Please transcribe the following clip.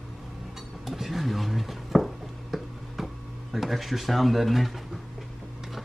Material here. Like extra sound deadening.